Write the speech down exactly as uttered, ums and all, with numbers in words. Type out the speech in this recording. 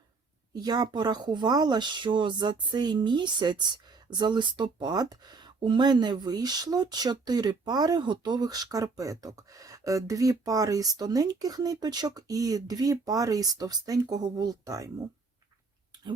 Я порахувала, що за цей місяць, за листопад, у мене вийшло чотири пари готових шкарпеток. Дві пари із тоненьких ниточок і дві пари із товстенького вултайму.